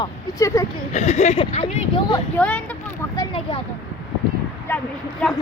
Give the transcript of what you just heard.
미친 새끼. 아니면 여 핸드폰 박살내게 하던. 야, 야.